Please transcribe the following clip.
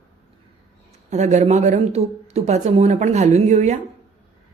आता गरमागरम तुपाचं मोहन आपण घालून घेऊया.